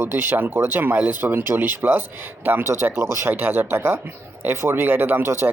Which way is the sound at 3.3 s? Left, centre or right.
Right.